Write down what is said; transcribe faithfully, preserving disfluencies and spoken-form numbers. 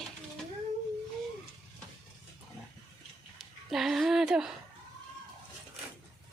อ่าเถอะ